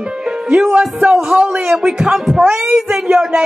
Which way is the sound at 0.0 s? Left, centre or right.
Centre.